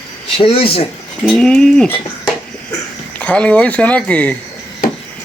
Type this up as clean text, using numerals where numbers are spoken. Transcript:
সেই হয়েছে। খালি হয়েছে নাকি?